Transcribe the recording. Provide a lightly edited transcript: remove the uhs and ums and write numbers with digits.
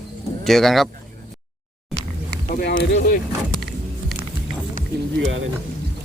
เจอกันครับ เอาไปเอาเลยเด้อเฮ้ย กินเหยื่ออะไรนี่